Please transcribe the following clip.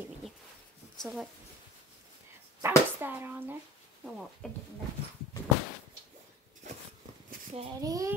So like, bounce that on there. No, well, it didn't bounce. Ready?